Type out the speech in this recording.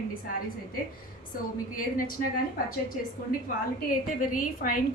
అండి శారీస్ అయితే. సో మీకు ఏది నచ్చినా కానీ పర్చేజ్ చేసుకోండి. క్వాలిటీ అయితే వెరీ ఫైన్.